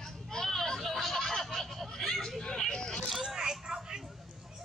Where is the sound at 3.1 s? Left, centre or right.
Centre.